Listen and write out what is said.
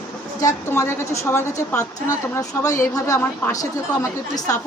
যাক, তোমাদের কাছে সবার কাছে প্রার্থনা, তোমরা সবাই এইভাবে আমার পাশে থেকো, আমাকে একটু সাপোর্ট।